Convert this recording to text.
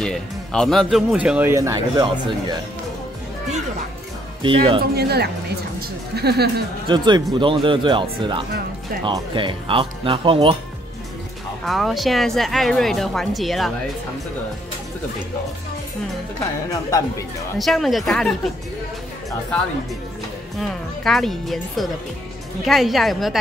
好，那就目前而言，哪一个最好吃？你觉得？第一个吧。第一个。中间这两个没尝试。就最普通的这个最好吃啦。嗯，对。好，OK，好，那换我。好，现在是艾瑞的环节了。我来尝这个饼哦。嗯，这看起来像蛋饼的吧？很像那个咖喱饼。啊，咖喱饼是不是？嗯，咖喱颜色的饼，你看一下有没有带。